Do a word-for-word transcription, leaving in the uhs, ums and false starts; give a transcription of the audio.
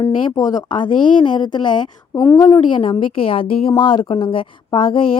ஒன்றே போதும். அதே நேரத்தில் உங்களுடைய நம்பிக்கை அதிகமாக இருக்கணுங்க. பகையை.